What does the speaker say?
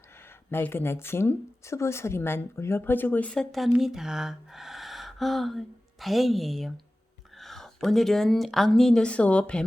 맑은 아침 수부 소리만 울려 퍼지고 있었답니다. 아, 다행이에요. 오늘은 앙리루소.